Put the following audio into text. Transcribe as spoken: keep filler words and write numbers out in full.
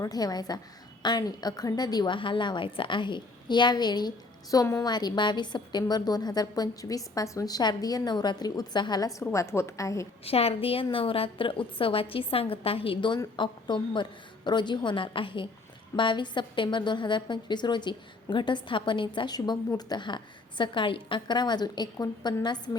ठेवायचा आणि अखंड दिवा हा लावायचा आहे. यावेळी सोमवारी बावीस सप्टेंबर दोन हजार पंचवीसपासून शारदीय नवरात्री उत्सवाला सुरुवात होत आहे. शारदीय नवरात्र उत्सवाची सांगता ही दोन ऑक्टोबर रोजी होणार आहे. बावीस सप्टेंबर दोन हजार पंचवीस रोजी घटस्थापनेचा शुभमुहूर्त हा सकाळी अकरा वाजून एकोणपन्नास.